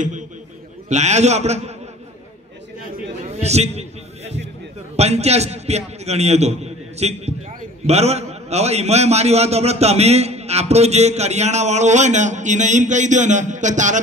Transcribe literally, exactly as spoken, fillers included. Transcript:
લાયા છો આપણે? પંચ્યાસી રૂપિયા ગણીએ તો બરોબર. હવે એમાં મારી વાત આપણે, તમે આપણો જે કરિયાણા વાળો હોય ને એને એમ કહી દો ને કે તારા.